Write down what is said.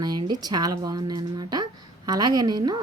ఉన్నాయండి, చాలా బాగున్నాయి అన్నమాట. అలాగే నేను.